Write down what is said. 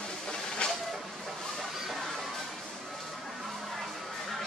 (no speech)